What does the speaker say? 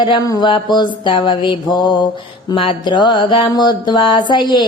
వపుస్తవ విభో మద్రోగముద్వాసయే.